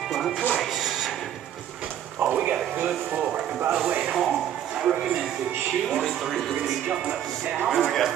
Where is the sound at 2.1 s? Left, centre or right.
Right.